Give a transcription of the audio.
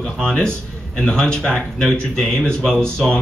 Pocahontas and The Hunchback of Notre Dame, as well as songs.